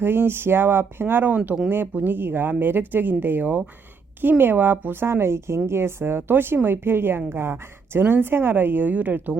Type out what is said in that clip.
트인 시야와 평화로운 동네 분위기가 매력적인데요. 김해와 부산의 경계에서 도심의 편리함과 전원생활의 여유를